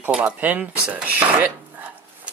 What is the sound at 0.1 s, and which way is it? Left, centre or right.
Speech, right.